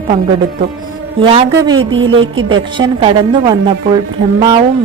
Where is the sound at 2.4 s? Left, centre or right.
Right.